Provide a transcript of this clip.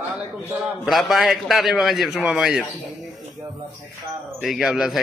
Berapa hektar nih Bang Ajib semua Bang Ajib? Ini 13 hektar. 13.